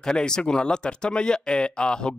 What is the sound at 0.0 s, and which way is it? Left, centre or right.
Speech, centre.